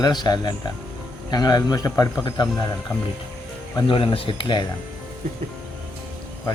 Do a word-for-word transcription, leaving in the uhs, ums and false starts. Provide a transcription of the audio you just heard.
വളരെ സൈലൻറ്റാണ്. ഞങ്ങൾ ആൾമോസ്റ്റ് പഠിപ്പൊക്കെ തമിഴ്നാടാണ് കംപ്ലീറ്റ്. വന്നുപോലെ ഞങ്ങൾ സെറ്റിലായതാണ്.